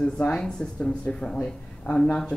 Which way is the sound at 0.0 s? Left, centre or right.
Centre.